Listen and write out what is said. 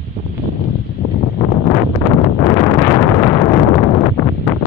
(no speech)